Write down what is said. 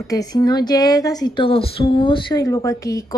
Porque si no llegas y todo sucio y luego aquí